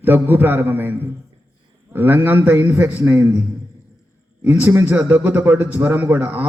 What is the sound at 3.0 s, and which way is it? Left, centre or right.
Speech, right.